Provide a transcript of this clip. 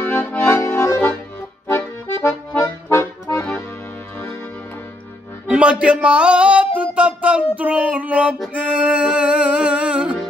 M-a chemat tata într-o noapte.